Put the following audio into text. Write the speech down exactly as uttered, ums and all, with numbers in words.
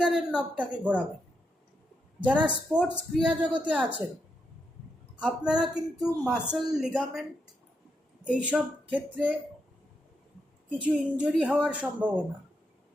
নবটাকে ঘোরাবেন। যারা স্পোর্টস ক্রীড়া জগতে আছেন, আপনারা কিন্তু মাসেল, লিগামেন্ট এইসব ক্ষেত্রে কিছু ইনজুরি হওয়ার সম্ভাবনা।